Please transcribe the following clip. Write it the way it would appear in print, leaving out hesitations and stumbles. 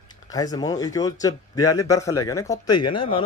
Qaysi mana ikkovi deyarli bir xil ekan, katta ekan, mana.